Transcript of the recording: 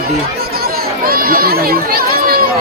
इकडे झाली.